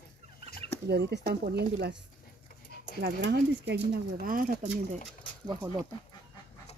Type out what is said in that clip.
Y ahorita están poniendo las grandes, que hay una huevada también de guajolota.